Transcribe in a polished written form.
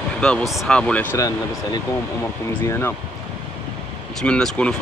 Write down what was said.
الأحباب والصحاب والعشران، لاباس عليكم؟ أموركم مزيانه؟ نتمنى تكونوا في.